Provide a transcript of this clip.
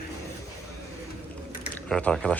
Evet arkadaşlar.